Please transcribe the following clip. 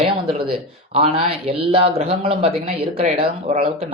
பயம் வந்துடுறது. ஆனால் எல்லா கிரகங்களும் பார்த்தீங்கன்னா இருக்கிற இடம் ஓரளவுக்கு.